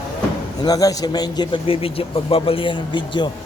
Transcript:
Hello guys, ma-enjoy pagbibideo, pagbabalian ng video.